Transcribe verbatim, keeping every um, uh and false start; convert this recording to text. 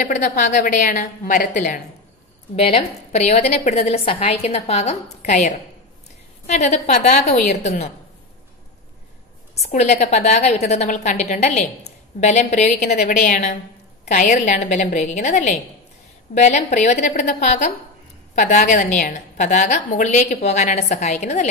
പ്രയോജനപ്പെടുന്ന ഭാഗം എവിടെയാണ്? മരത്തിലാണ്. ബലം പ്രയോജനപ്പെടുന്നതിൽ സഹായിക്കുന്ന ഭാഗം കയർ. അടുത്തത് പതാക ഉയർത്തുന്നു. സ്കൂളിലൊക്കെ പതാക ഉയർത്തുന്നത് നമ്മൾ കണ്ടിട്ടുണ്ടല്ലേ? ബലം പ്രയോഗിക്കുന്നത് എവിടെയാണ്? കയറിലാണ് ബലം പ്രയോഗിക്കുന്നത് അല്ലേ? ബലം പ്രയോജനപ്പെടുന്ന ഭാഗം പതാക തന്നെയാണ്. പതാക മുകളിലേക്ക് പോകാനാണ് സഹായിക്കുന്നത് അല്ലേ?